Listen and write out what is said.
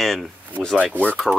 Was like, we're